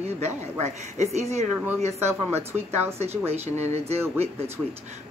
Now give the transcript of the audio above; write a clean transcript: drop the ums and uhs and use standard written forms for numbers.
You back, right? It's easier to remove yourself from a tweaked out situation than to deal with the tweaked.